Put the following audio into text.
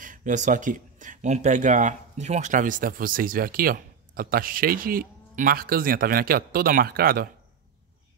Olha só aqui. Vamos pegar... Deixa eu mostrar ver se dá pra vocês verem aqui, ó. Ela tá cheia de marcazinha, tá vendo aqui, ó? Toda marcada, ó.